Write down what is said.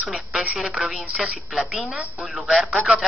Una especie de provincia cisplatina, un lugar poco.